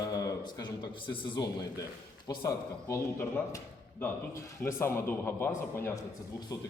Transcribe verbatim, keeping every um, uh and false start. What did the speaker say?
Скажімо так, всесезонно йде. Посадка полуторна. Да, тут не сама довга база, понятно, це двохсот.